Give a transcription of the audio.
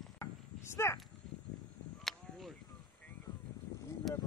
Snap!